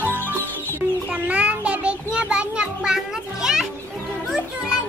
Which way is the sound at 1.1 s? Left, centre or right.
Centre.